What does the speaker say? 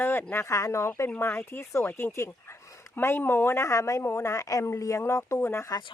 ศนะคะ น้องเป็นไม้ที่สวยจริงๆ ไม่โม้นะคะ ไม่โม้นะ แอมเลี้ยงนอกตู้นะคะ